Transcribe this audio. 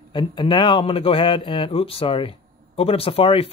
And now I'm going to go ahead and, oops, sorry, open up Safari.